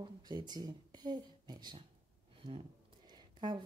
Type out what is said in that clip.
J'ai dit, eh, mes gens. Quand